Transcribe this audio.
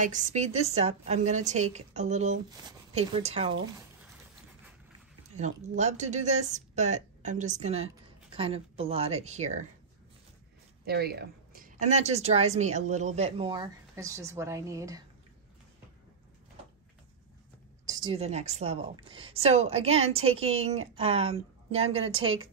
Like speed this up, I'm gonna take a little paper towel. I don't love to do this, but I'm just gonna kind of blot it here. There we go. And that just dries me a little bit more. It's just what I need to do the next level. So again, taking, now I'm gonna take